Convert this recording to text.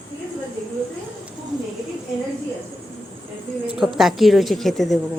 খুব তাকিয়ে রয়েছে খেতে দেবো।